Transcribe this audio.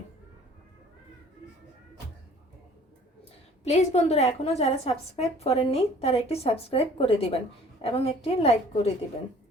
Please বন্ধুরা, এখনও যারা সাবস্ক্রাইব করেননি তারা একটি সাবস্ক্রাইব করে দিবেন এবং একটি লাইক করে দিবেন।